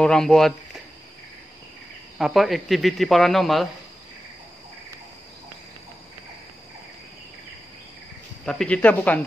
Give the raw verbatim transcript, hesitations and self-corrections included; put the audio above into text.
Orang buat apa, aktiviti paranormal. Tapi kita bukan.